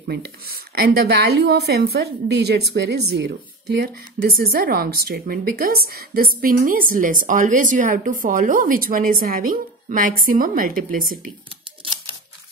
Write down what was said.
And the value of m for dz square is 0. Clear? This is a wrong statement because the spin is less. Always you have to follow which one is having maximum multiplicity.